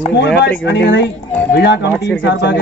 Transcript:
School boys அணியினரை விழா கமிட்டியின் சார்பாக.